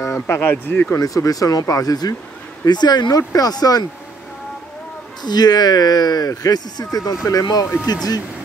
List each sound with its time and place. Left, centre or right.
0.0 s speech: left
0.9 s speech: left
2.6 s speech: left
3.2 s speech: left
5.2 s speech: left